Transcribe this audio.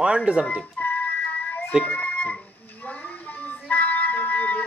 Want something. Why is it that you